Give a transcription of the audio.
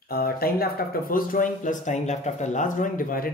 Time left after first drawing plus time left after last drawing divided